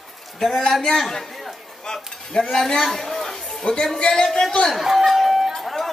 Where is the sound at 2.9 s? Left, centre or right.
Centre.